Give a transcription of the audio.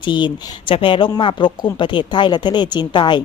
จีน จะแผ่ลงมาปกคลุมประเทศไทยและทะเลจีนใต้